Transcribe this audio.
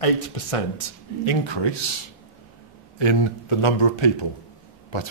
8% increase in the number of people by